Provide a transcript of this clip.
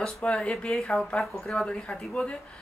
Επειδή είχα πάρκο κρέβατο, δεν είχα τίποτε.